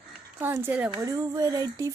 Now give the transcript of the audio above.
കാണിച്ചു തരാം. ഒരു വെറൈറ്റി.